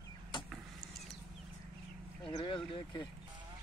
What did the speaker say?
انگریز ݙیکھے۔